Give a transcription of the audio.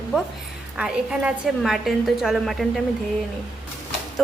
আর এখানে আছে মাটন, তো চলো মাটনটা আমি ধেয়ে নিই। তো।